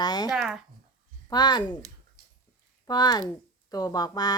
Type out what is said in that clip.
จ้า พ่ออันโตบอกว่า